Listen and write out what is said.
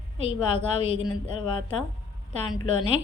అవి బాగా వేగిన తర్వాత దాంట్లోనే.